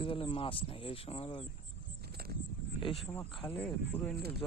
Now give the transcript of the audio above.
জলে মাছ নাই এই সময় খালে পুরো।